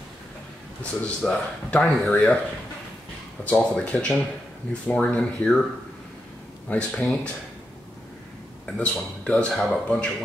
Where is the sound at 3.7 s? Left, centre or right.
Centre.